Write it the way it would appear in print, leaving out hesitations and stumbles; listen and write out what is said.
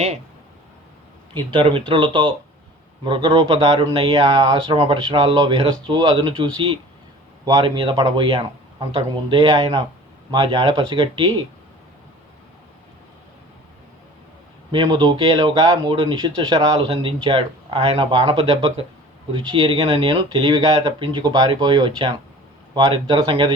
ఇద్దరు మిత్రులతో మృగరూపధారుణ్ణయి ఆ ఆశ్రమ పరిసరాల్లో విహరిస్తూ అదును చూసి వారి మీద పడబోయాను. అంతకు ముందే ఆయన మా జాడ పసిగట్టి మేము దూకేలోగా 3 నిశిత శరాలు సంధించాడు. ఆయన బాణపు దెబ్బకు రుచి ఎరిగిన నేను తెలివిగా తప్పించుకు పారిపోయి వచ్చాను. వారిద్దరి సంగతి.